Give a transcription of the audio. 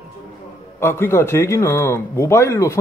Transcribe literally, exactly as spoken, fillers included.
아, 그러니까 제 얘기는 모바일로.